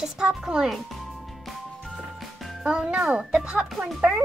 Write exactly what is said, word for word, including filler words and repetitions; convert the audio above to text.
Popcorn. Oh no, the popcorn burned.